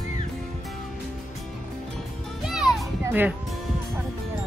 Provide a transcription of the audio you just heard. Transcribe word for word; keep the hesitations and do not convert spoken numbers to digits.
Yeah.